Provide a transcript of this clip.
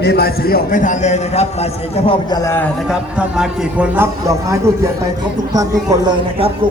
นี่บายสีออกไม่ทันเลยนะครับบายสีเจ้าพ่อพญาแลนะครับท่านมากี่คนรับดอกไม้ธูปเทียนไปครบทุกท่านทุกคนเลยนะครับลูก